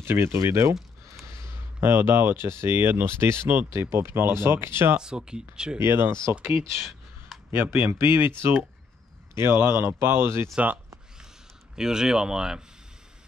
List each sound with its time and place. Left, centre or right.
0.0 s speech: right
0.4 s speech: right
1.8 s speech: right
4.9 s speech: centre
5.8 s speech: right
7.5 s speech: right
11.7 s speech: centre